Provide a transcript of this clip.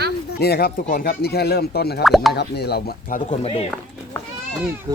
นี่นะครับทุกคนครับนี่แค่เริ่มต้นนะครับเห็นไหมครับนี่เราพาทุกคนมาดู นี่คือ